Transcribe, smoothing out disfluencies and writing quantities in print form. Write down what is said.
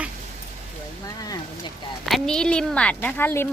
สวยมากบรรยากาศ อันนี้ลิมหมัดนะคะ ลิม